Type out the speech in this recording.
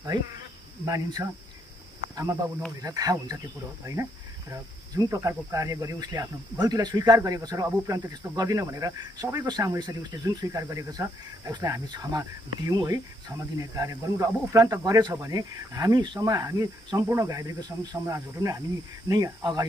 है मानिन्छ। आमा बाबु नभएर थाहा हुन्छ त्यो कुरो होइन। र जुन प्रकारको कार्य गर्यो उसले आफ्नो गल्तीलाई स्वीकार गरेको छ र अब उपरान्त त्यस्तो गर्दिनँ भनेर सबैको सामु यसरी उसले जुन स्वीकार गरेको छ उसलाई हामी क्षमा दियौँ है, क्षमा दिने कार्य गरौँ। र अब उपरान्त गरेछ भने हामी सम्पूर्ण घाइबेरीको समाजहरू नै हामी नै अगाडि।